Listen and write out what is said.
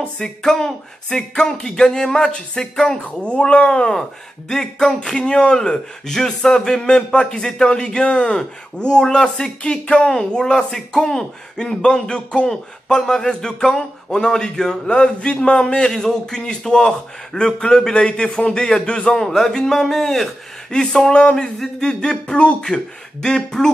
C'est Caen qui gagne un match, c'est Cancre. Oula, des cancrignoles. Je savais même pas qu'ils étaient en Ligue 1. Oula, c'est qui Caen? Oula, c'est con. Une bande de cons. Palmarès de Caen, on est en Ligue 1. La vie de ma mère, ils ont aucune histoire. Le club, il a été fondé il y a 2 ans. La vie de ma mère. Ils sont là, mais des ploucs. Des ploucs.